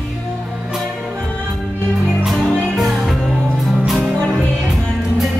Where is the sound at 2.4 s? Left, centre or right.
Centre.